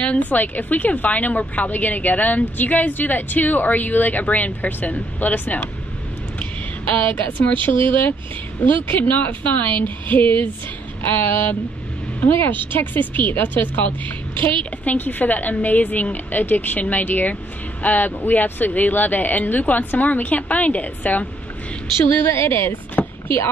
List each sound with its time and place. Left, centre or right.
0.2 s a woman's voice: left
6.9 s speech: left
11.1 s speech: left
14.5 s a woman's voice: left
15.0 s speech: left
22.2 s a woman's voice: left
23.2 s speech: left